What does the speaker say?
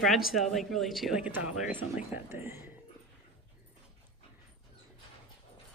Garage sale, like really cheap, like $1 or something like that.